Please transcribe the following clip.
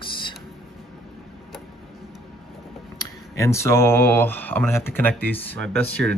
And so I'm gonna have to connect these. My best here to